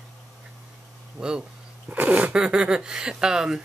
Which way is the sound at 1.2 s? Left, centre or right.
Centre.